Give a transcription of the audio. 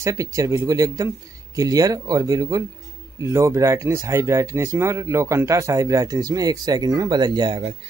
से पिक्चर बिल्कुल एकदम क्लियर और बिल्कुल लो brightness high brightness में और लो contrast high brightness में एक सेकंड में बदल जाएगा।